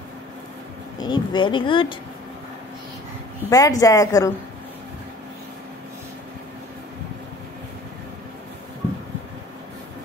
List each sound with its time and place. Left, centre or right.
1.0 s speech: centre
3.4 s speech: centre